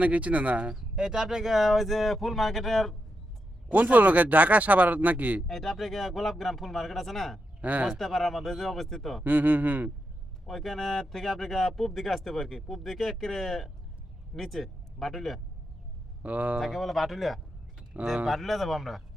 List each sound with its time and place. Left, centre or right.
0.0 s speech: right
0.8 s speech: right
1.5 s speech: centre
3.7 s speech: right
5.5 s speech: centre
7.6 s speech: right
7.9 s speech: centre
9.2 s speech: right
10.4 s speech: centre
16.2 s speech: right
16.7 s speech: centre
18.0 s speech: right
18.3 s speech: centre